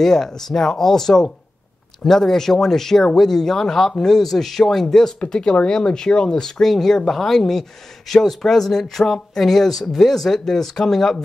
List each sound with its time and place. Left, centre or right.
0.0 s speech: centre
5.2 s speech: centre